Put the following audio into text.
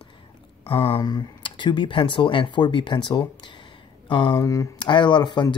2B pencil and 4B pencil. I had a lot of fun